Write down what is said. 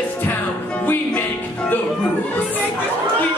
This town, we make the rules. We